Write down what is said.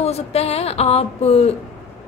हो सकता है आप।